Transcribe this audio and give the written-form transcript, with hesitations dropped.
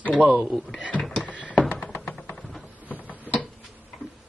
Explode.